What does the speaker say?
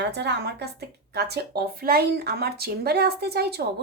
যারা যারা আমার কাছে অফলাইন আমার চেম্বারে আসতে চাইছো।